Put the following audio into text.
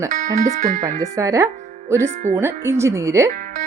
2 spoon പഞ്ചസാര, 1 spoon ഇഞ്ചി നീര്.